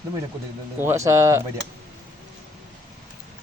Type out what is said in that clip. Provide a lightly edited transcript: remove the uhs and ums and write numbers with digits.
Kuha sa.